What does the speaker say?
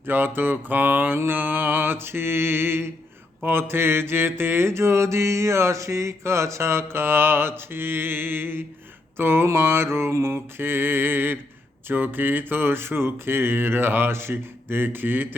যতক্ষণ আছি, পথে যেতে যদি আসি কাছাকাছি, তোমার মুখের চকিত সুখের হাসি দেখিতে।